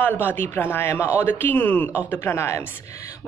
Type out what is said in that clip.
Kapalbhati Pranayama, or the king of the pranayams.